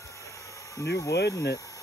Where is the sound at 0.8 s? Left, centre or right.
Left.